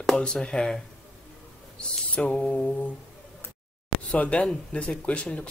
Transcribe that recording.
Also here. So then this equation looks